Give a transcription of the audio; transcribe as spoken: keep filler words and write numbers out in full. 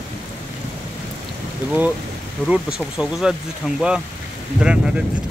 Ebo road besao besao goja di thangba drain hade di.